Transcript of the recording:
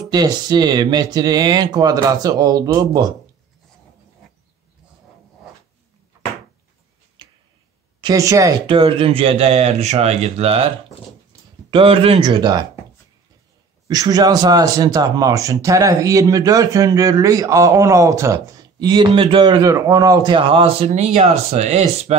Desimetrin kvadratı oldu bu. Keçək dördüncüyə, dəyərli şagirdlər. Dördüncüdə üçbucağın sahəsini tapmaq üçün tərəf 24, hündürlük 16. 24-ün 16-ya hasilinin yarısı S.